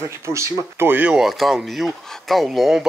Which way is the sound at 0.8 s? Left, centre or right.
Right.